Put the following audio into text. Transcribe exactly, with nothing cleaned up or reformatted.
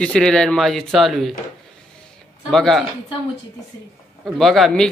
तिसरी लाईन माझी चालू आहे. बघा. चमूची तिसरी. बघा मी.